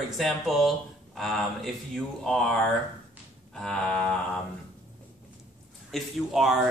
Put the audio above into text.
Example, if you are